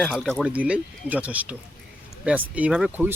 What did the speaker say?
হালকা করে দিলেই যথেষ্ট। ব্যাস, এইভাবে খুবই।